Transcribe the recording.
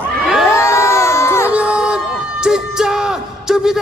그러면 진짜 준비됐.